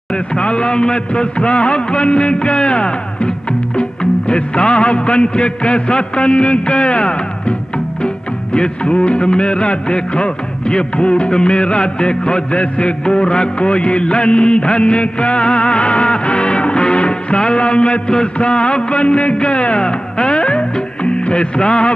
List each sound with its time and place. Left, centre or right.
0.1 s music: left
8.5 s music: left